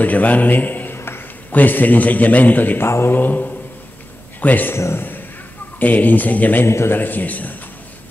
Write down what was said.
Giovanni, questo è l'insegnamento di Paolo, questo è l'insegnamento della Chiesa.